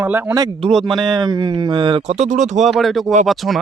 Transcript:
অনেক দূরত, মানে কত দূরত হওয়া পারে এটা কোয়া পাচ্ছ না।